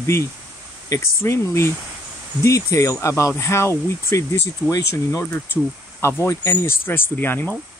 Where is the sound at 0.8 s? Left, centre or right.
Left.